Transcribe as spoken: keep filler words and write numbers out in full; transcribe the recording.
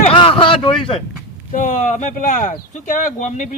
હા હા, જોઈ છે. તો અમે પેલા શું કહેવાય, ગોમની પેલી.